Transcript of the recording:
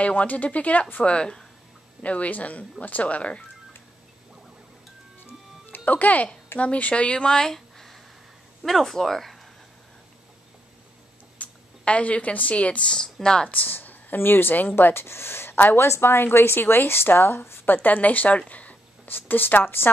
I wanted to pick it up for no reason whatsoever. Okay, let me show you my middle floor. As you can see, it's not amusing, but I was buying Gracey Grace stuff, but then they started to stop selling.